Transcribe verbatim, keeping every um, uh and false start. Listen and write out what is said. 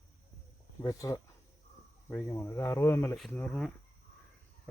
Better ഉപയോഗിക്കാൻ പോകുന്നത്. ഒരു അറുപത് എം എൽ, ഇരുന്നൂറിന്.